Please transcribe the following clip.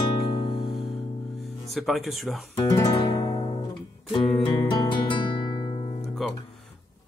C'est pareil que celui-là. D'accord.